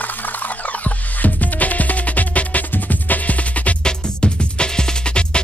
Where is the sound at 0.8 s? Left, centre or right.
Left.